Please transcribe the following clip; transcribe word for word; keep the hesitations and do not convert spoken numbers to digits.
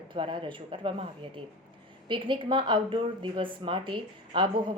દ્વારા રજૂ કરવામાં આવી હતી. પિકનિકમાં આઉટડોર દિવસ માટે આબોહવા.